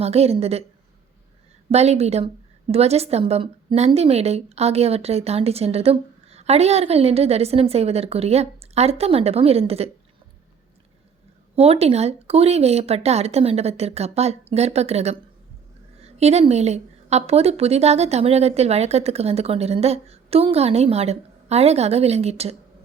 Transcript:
இருந்தது. பலிபீடம், துவஜஸ்தம்பம், நந்தி மேடை ஆகியவற்றை தாண்டி சென்றதும் அடியார்கள் நின்று தரிசனம் செய்வதற்குரிய அர்த்த மண்டபம் இருந்தது. ஓட்டினால் கூரை வேயப்பட்ட அர்த்த மண்டபத்திற்கு அப்பால் கர்ப்ப கிரகம். இதன் மேலே அப்போது புதிதாக தமிழகத்தில் வழக்கத்துக்கு வந்து கொண்டிருந்த தூங்கானை மாடம் அழகாக விளங்கிற்று.